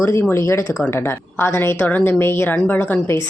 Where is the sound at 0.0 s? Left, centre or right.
Left.